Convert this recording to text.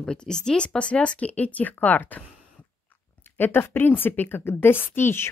Здесь по связке этих карт это, в принципе, как достичь